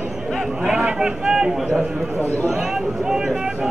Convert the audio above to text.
It does look.